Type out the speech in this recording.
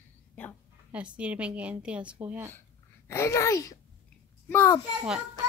No. You didn't make anything at school yet? And I, Mom. What?